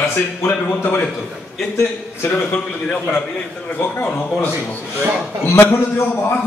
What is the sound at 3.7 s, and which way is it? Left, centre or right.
Speech, left.